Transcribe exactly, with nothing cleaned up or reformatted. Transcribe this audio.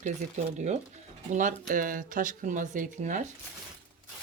Lezzetli oluyor. Bunlar e, taş kırma zeytinler.